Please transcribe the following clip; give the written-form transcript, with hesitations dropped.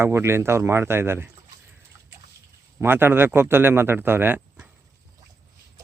ಆಗ್ಬಿಡ್ಲಿ ಅಂತ ಅವ್ರು ಮಾಡ್ತಾ ಇದ್ದಾರೆ. ಮಾತಾಡಿದ್ರೆ ಕೋಪದಲ್ಲೇ ಮಾತಾಡ್ತಾವ್ರೆ.